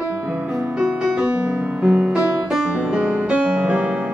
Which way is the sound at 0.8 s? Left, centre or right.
Centre.